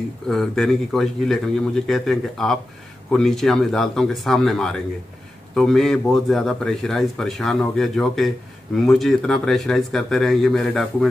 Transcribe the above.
देने की कोशिश की, लेकिन ये मुझे कहते हैं कि आपको नीचे हम अदालतों के सामने मारेंगे। तो मैं बहुत ज़्यादा प्रेशराइज परेशान हो गया, जो कि मुझे इतना प्रेशराइज करते रहे। ये मेरे डॉक्यूमेंट।